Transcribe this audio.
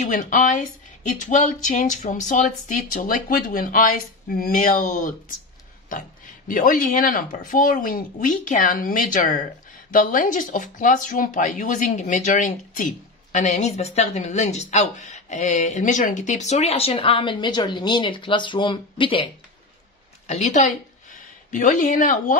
When ice, it will change from solid state to liquid when ice melt. طيب، بيقول لي هنا number 4، when we can measure the length of classroom by using measuring tape. أنا يا ميس بستخدم ال length أو ال measuring tape، sorry، عشان اعمل measure لمين؟ ال classroom بتاعي. قال لي طيب، بيقول لي هنا.